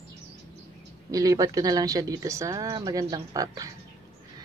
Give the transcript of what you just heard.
Nilipat ko na lang siya dito sa magandang pot.